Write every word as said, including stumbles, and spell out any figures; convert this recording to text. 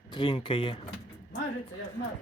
Трінькає. Мажеться, я змажу.